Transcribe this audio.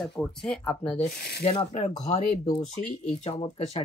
করছে আপনাদের, যেন আপনারা ঘরে বসেই এই চমৎকার শাড়ি।